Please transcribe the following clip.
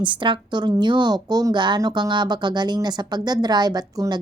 Instructor nyo kung gaano ka nga ba kagaling na sa pagdadrive at kung